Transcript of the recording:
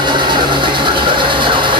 7 feet per second.